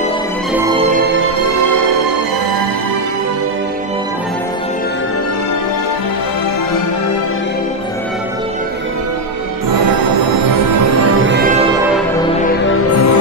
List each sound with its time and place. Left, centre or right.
9.7 s music: right
10.7 s music: right
12.9 s music: left